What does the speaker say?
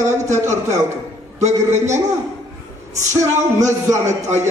ተጠርቶ አያውቅም። በግረኛ ነው ስራው መዞ አመጣው።